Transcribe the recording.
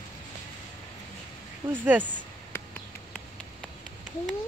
Who's this?